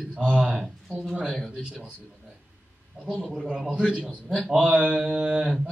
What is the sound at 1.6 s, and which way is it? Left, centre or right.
Speech, centre.